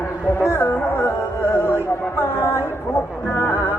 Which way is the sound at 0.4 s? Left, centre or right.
Left.